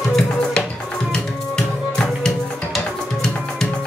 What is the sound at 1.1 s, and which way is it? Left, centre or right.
Music, centre.